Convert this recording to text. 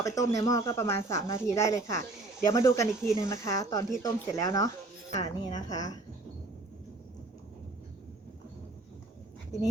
ไปต้มในหม้อก็ประมาณ 3 นาทีได้เลยค่ะ เดี๋ยวมาดูกันอีกทีหนึ่งนะคะ ตอนที่ต้มเสร็จแล้วเนาะนี่นะคะ ทีนี้